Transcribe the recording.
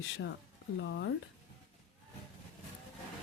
Lord.